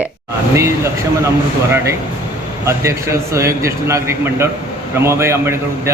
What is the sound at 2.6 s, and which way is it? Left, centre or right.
A man's voice, right.